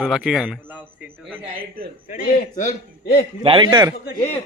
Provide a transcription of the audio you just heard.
बाकी काय ना. डायरेक्टर.